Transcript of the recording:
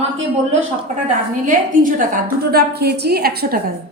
আমাকে বললো সবকটা ডাব নিলে 300 টাকা, দুটো ডাব খেয়েছি 100 টাকায়।